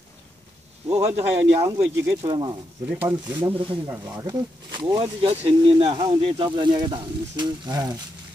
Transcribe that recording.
我反正还要2百几个出来嘛。是的，反正是200多块钱那个都。我反正叫成年了，他们也找不到两个档次。哎。